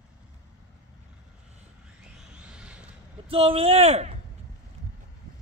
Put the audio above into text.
What's over there?